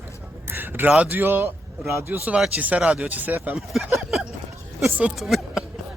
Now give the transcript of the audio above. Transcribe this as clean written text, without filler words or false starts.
Radyosu var. Çise Radyo, Çise FM. Nasıl tanıyor?